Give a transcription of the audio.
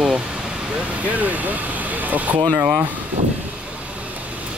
O Connor lá.